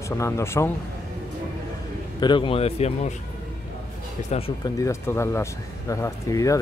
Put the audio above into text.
Sonando son, pero como decíamos, están suspendidas todas las actividades.